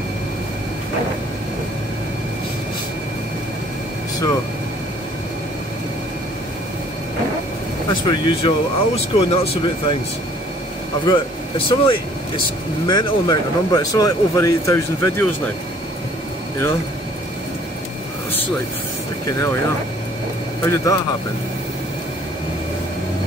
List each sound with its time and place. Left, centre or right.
7.9 s speech: left
11.1 s speech: left
19.3 s speech: centre
20.6 s speech: centre